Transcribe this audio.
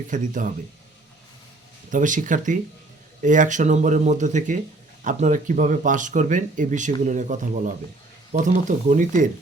পরীক্ষা দিতে হবে। তবে শিক্ষার্থী, এই 100 নম্বরের মধ্যে থেকে আপনারা কিভাবে পাশ করবেন এই বিষয়গুলো নিয়ে কথা বলা হবে। প্রথমত গণিতের।